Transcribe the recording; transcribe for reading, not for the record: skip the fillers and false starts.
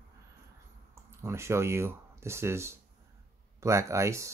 I want to show you, this is black ice.